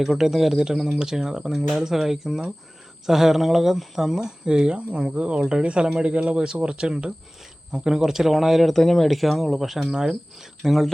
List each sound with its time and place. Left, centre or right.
0.0 s speech: centre
8.7 s speech: centre
9.9 s speech: centre
10.6 s speech: centre